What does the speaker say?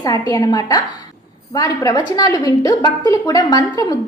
సాటి అన్నమాట. వారి ప్రవచనాలు వింటూ భక్తులు కూడా మంత్రముగ్ధ.